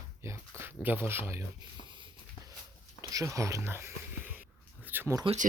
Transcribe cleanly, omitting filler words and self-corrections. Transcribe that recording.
Як я вважаю. Дуже гарна. В цьому році.